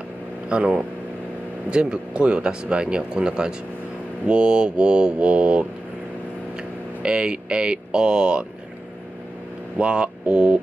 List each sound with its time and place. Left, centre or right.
0.5 s speech: centre
7.0 s speech: centre
9.8 s a sound: right